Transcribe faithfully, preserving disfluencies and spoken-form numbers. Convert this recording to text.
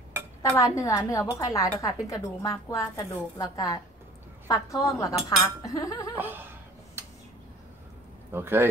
แต่ว่าเนื้อเนื้อบ่ค่อยหลายหรอกค่ะ เป็นกระดูกมากกว่ากระดูกแล้วก็ฟักทองแล้วก็ผัก Okay.